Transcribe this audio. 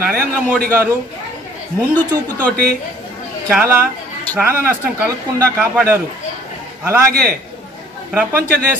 నరేంద్ర మోడీ గారు ముందు చూపుతోటి చాలా ప్రాణ నష్టం కలగకుండా కాపాడారు. అలాగే ప్రపంచ దేశ.